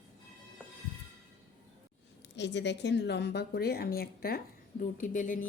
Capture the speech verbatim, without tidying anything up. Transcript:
এই যে দেখেন, লম্বা করে আমি একটা রুটি বেলে নিয়ে।